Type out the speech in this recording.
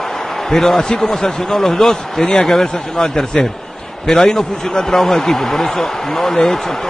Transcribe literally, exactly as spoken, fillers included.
Pero así como sancionó los dos, tenía que haber sancionado al tercero. Pero ahí no funcionó el trabajo de equipo, por eso no le he hecho todo.